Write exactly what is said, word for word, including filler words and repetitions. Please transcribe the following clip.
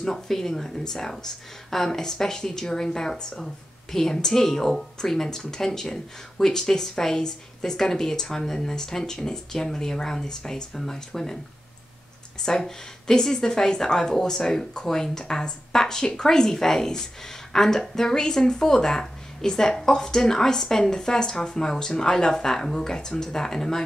Not feeling like themselves, um, especially during bouts of P M T or premenstrual tension, which this phase, if there's gonna be a time when there's tension, it's generally around this phase for most women. So this is the phase that I've also coined as batshit crazy phase. And the reason for that is that often I spend the first half of my autumn, I love that, and we'll get onto that in a moment.